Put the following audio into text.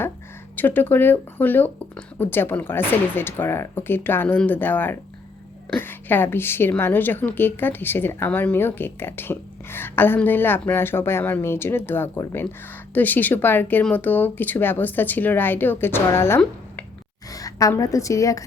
ছোট্ট করে হলেও উদযাপন করা, সেলিব্রেট করার, ওকে একটু আনন্দ দেওয়ার। সারা বিশ্বের মানুষ যখন কেক কাটে সেদিন আমার মেয়েও কেক কাটে। আলহামদুলিল্লাহ, আপনারা সবাই আমার মেয়ের জন্য দোয়া করবেন। তো শিশু পার্কের মতো কিছু ব্যবস্থা ছিল রাইডে, ওকে চড়ালাম। আমরা তো চিড়িয়াখানা।